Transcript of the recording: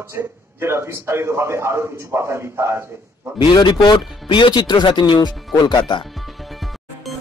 যেটা বিস্তারিতভাবে আরো কিছু কথা লেখা আছে। ব্যুরো রিপোর্ট, প্রিয় চিত্রসাথী নিউজ, কলকাতা।